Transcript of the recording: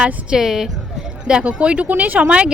আসছে। দেখো কইটুকুনি সময়।